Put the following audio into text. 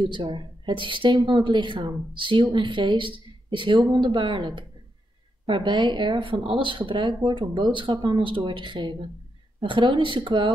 Het systeem van het lichaam, ziel en geest is heel wonderbaarlijk, waarbij er van alles gebruikt wordt om boodschappen aan ons door te geven. Een chronische kwaal.